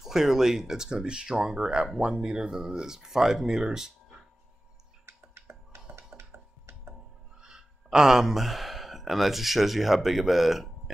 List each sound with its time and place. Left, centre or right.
0.0 s speech: centre
5.0 s a sound: right
7.4 s speech: centre